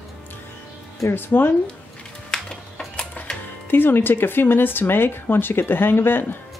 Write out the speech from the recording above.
There's one. These only take a few minutes to make once you get the hang of it.